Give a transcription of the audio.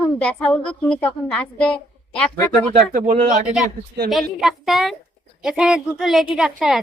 ব্যথা উঠবে তুমি তখন আসবে। একটা মেদিনীপুর ডাক্তার বললো আগে নিয়ে এসেছিলেন। লেডি ডাক্তার, এখানে দুটো লেডি ডাক্তার আছে।